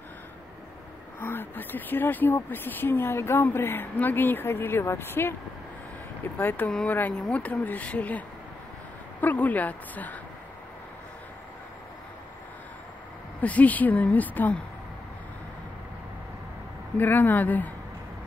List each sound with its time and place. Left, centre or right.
1.2 s speech: left
6.3 s speech: left
9.2 s speech: left
13.4 s speech: centre
16.9 s speech: left